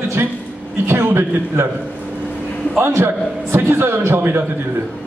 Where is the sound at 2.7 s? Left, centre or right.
Right.